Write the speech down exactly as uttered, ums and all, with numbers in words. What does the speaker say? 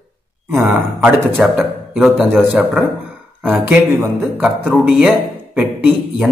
அடுத்த சாப்டர் இருபத்தஞ்சாவது சாப்டர் கேள்வி வந்து கர்த்தருடைய பெட்டி.